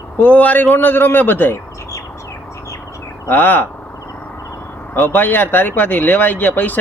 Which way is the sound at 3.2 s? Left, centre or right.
Left.